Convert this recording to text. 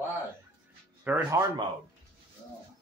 Why? They're in hard mode. No.